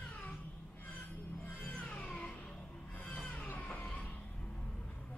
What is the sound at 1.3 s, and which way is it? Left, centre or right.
Music, left.